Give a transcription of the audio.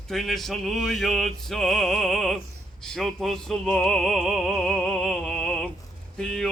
Той не шанує Отця, що послав.